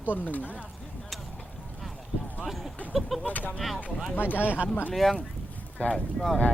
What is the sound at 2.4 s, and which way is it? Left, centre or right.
Speech, centre.